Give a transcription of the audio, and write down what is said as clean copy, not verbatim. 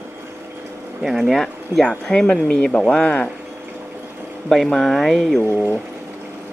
อย่างอันเนี้ยอยากให้มันมีแบบว่า ใบไม้อยู่